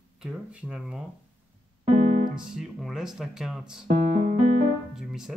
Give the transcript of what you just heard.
Que finalement, ici, on laisse la quinte du Mi 7.